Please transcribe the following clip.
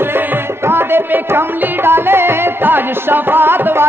कांधे पे कमली डाले ताज शफात वाले।